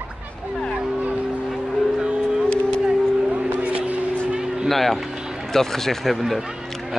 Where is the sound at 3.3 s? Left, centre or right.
Right.